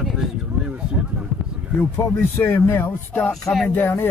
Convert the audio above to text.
You'll never see it like this again. You'll probably see them now start coming down here.